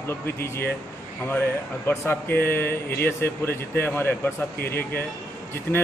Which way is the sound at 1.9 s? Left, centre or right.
Left.